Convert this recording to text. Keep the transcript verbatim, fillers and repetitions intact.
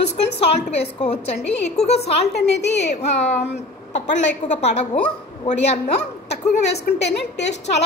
చూసుకొని సాల్ట్ వేసుకోవచ్చండి. ఎక్కువగా సాల్ట్ అనేది పప్పల్లో ఎక్కువగా పడవు, వడియాల్లో తక్కువగా వేసుకుంటేనే టేస్ట్ చాలా.